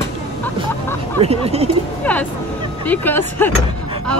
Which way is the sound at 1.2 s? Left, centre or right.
Right.